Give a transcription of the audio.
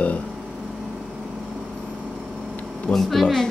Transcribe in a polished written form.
OnePlus.